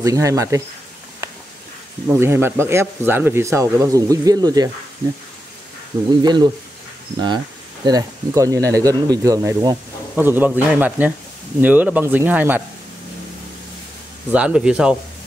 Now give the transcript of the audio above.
Dính hai mặt đi. Băng dính hai mặt bác ép dán về phía sau cái bác dùng vĩnh viễn luôn cho em nhé. Dùng vĩnh viễn luôn. Đấy. Đây này, những con như này là gân nó bình thường này đúng không? Bác dùng cái băng dính hai mặt nhé. Nhớ là băng dính hai mặt, dán về phía sau.